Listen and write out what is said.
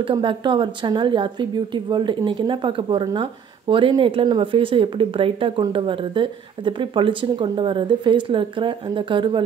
Welcome back to our channel Yathvi beauty world. இன்றைக்கி என்ன பார்க்க போகிறோன்னா, ஒரே நைட்டில் நம்ம ஃபேஸை எப்படி பிரைட்டாக கொண்டு வர்றது, அது எப்படி பளிச்சுன்னு கொண்டு வர்றது, ஃபேஸில் இருக்கிற அந்த கருவல்.